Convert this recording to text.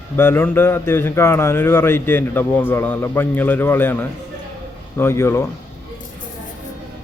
ബലമുണ്ട്, അത്യാവശ്യം കാണാനൊരു വെറൈറ്റി ഉണ്ട് കേട്ടോ. ബോംബെ വള നല്ല ഭംഗിയുള്ളൊരു വളയാണ്, നോക്കിയോളൂ.